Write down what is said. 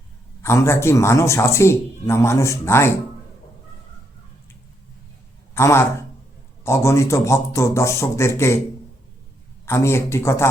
আমরা কি মানুষ আছি না মানুষ নাই? আমার অগণিত ভক্ত দর্শকদেরকে আমি একটি কথা।